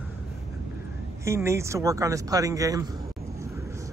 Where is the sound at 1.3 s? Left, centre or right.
Centre.